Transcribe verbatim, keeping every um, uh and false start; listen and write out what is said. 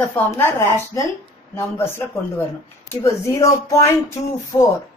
ஃபார்ம்னா rational நம்பர்ஸ்ல கொண்டு வரணும். இப்போ zero point two four.